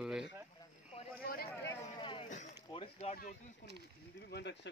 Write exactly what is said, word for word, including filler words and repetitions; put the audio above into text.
Forest guard जो होते हैं उसको हिंदी में वन रक्षक।